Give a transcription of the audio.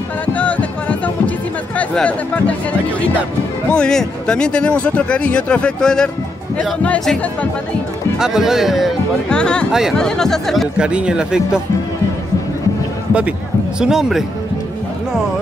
Para todos de corazón, muchísimas gracias. Claro. De parte de Queremijita. Muy bien, también tenemos otro cariño, otro afecto, Eder. Eso no es, sí. Eso es para el padrino. Ah, para el padrino. Ajá. Ah, ya. El cariño, el afecto. Papi, ¿su nombre? No.